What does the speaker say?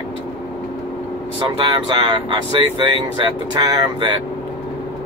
Sometimes I say things at the time that